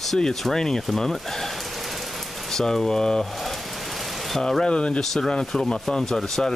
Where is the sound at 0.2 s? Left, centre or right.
Centre.